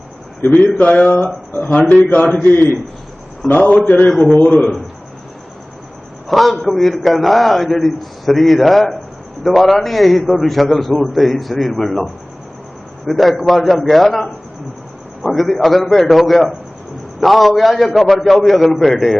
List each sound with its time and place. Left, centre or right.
0.6 s speech: left
2.4 s a man's voice: left
3.5 s a man's voice: left
6.2 s a man's voice: centre